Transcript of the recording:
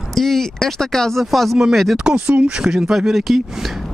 E esta casa faz uma média de consumos, que a gente vai ver aqui,